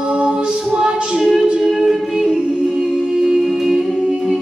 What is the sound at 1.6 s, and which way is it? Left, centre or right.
Music, centre.